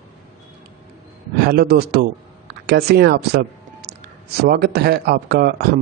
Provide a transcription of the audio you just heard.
Hello दोस्तों, कैसे हैं आप सब। स्वागत है आपका।